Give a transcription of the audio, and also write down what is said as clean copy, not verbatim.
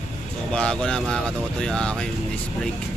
So bago na mga katoto yung aking disc brake.